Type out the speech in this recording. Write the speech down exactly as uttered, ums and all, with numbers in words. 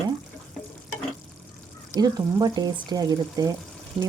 ಇದು ತುಂಬ ಟೇಸ್ಟಿಯಾಗಿರುತ್ತೆ. ನೀವು.